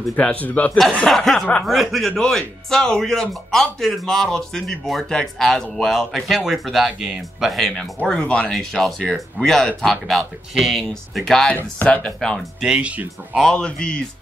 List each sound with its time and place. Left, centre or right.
0.2 s speech: centre
1.0 s speech: centre
11.5 s speech: centre
12.5 s speech: centre
13.4 s speech: centre